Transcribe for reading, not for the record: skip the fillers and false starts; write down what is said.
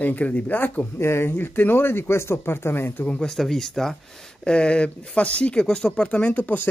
È incredibile. Ecco, il tenore di questo appartamento con questa vista fa sì che questo appartamento possa